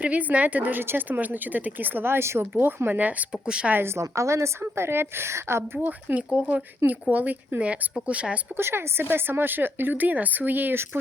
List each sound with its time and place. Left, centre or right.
0.0 s speech: right
0.8 s speech: right
3.4 s speech: centre
3.7 s a woman's voice: right
3.9 s a woman's voice: right
5.7 s speech: right
6.1 s speech: right
8.5 s speech: right